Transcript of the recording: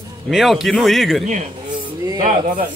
Мелкий, ну, Игорь. Не, да.